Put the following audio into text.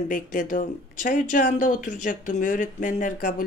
Bekledim. Çay ocağında oturacaktım. Öğretmenler kabul.